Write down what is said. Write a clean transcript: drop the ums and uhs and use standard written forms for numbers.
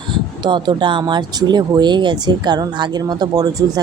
ততটা আমার চুলে হয়ে গেছে, কারণ আগের মতো বড় চুল।